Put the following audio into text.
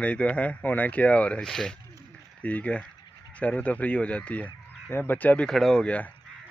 नहीं तो है होना क्या और इससे, ठीक है, सैर तफरी हो जाती है। यह बच्चा भी खड़ा हो गया।